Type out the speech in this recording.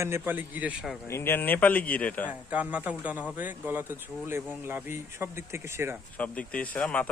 নেপালি গিরের সার ভাই। ইন্ডিয়ান নেপালি গির এটা। হ্যাঁ, কান মাথা উল্টানো হবে, গলাতে ঝুল এবং লাভি সব দিক থেকে সেরা। সব দিক থেকে সেরা, মাথা।